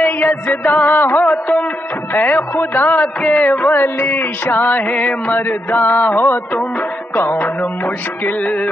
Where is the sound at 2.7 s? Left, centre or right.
Left.